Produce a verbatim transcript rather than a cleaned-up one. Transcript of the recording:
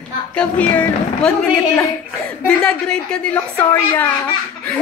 Come here. One minute lang. Binagrade ka ni Luxoria.